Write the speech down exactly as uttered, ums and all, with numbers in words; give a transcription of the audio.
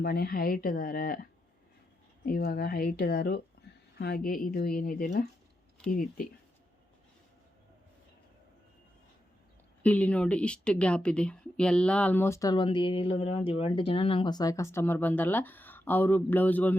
ತುಂಬಾ ಹೈಟ್ ಅದಾರ ಇವಾಗ, ಹೈಟ್ ಅದಾರು. ಹಾಗೆ ಇದು ಏನಿದೆಯಲ್ಲ ಈ ರೀತಿ. ಇಲ್ಲಿ ನೋಡಿ, ಇಷ್ಟು ಗ್ಯಾಪ್ ಇದೆ. ಎಲ್ಲ ಆಲ್ಮೋಸ್ಟ್ ಅಲ್ಲಿ ಒಂದು ಏನಿಲ್ಲ ಅಂದರೆ ಒಂದು ಏಳೆಂಟು ಜನ ನಂಗೆ ಹೊಸ ಕಸ್ಟಮರ್ ಬಂದಾರಲ್ಲ, ಅವರು ಬ್ಲೌಸ್ಗಳು.